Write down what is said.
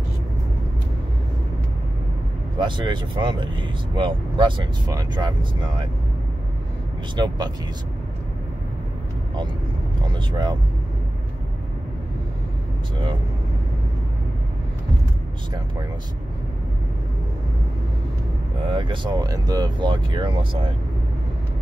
The last 2 days are fun, but geez, well, wrestling's fun, driving's not. There's no Buc-ee's on this route, so it's just kind of pointless. I guess I'll end the vlog here unless I